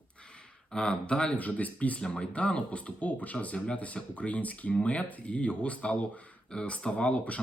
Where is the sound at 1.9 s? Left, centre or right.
Left.